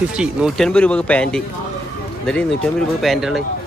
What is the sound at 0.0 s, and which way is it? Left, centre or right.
Speech, centre.